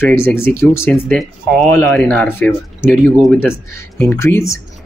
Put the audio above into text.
Trades execute since they all are in our favor. There you go with the increase.